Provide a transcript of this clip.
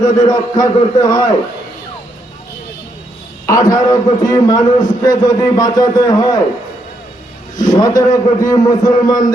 যদি রক্ষা করতে হয়, 18 কোটি মানুষকে যদি বাঁচাতে হয়, 17 কোটি মুসলমান।